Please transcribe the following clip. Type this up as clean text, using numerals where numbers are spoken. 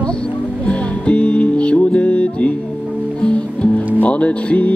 Ich ohne dich, han et.